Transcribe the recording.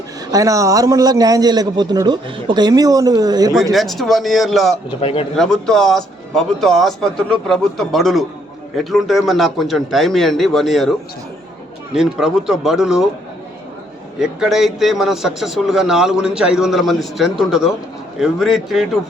ఆయన 6 మండలాలకు న్యాయం చేయలేకపోతున్నాడు. ఒక ఎంఈఓను ఏర్పాటు నెక్స్ట్ 1 ఇయర్లో ప్రభుత్వ ఆసుపత్రులు, ప్రభుత్వ బడులు ఎట్లుంటాయో మరి నాకు కొంచెం టైం ఇవ్వండి, 1 ఇయర్. నేను ప్రభుత్వ బడులు ఎక్కడైతే మనం సక్సెస్ఫుల్గా 400 నుంచి 500 మంది స్ట్రెంత్ ఉంటుందో, ఎవ్రీ 3 టు